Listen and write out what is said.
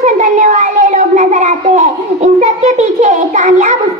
करने वाले लोग नजर आते हैं। इन सब के पीछे एक कामयाब।